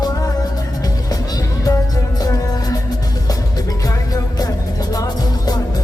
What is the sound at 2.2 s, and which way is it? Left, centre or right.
Music, left.